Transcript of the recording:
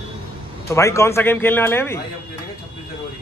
तो भाई कौन सा गेम खेलने वाले हैं अभी? भाई हम खेलेंगे 26 जनवरी।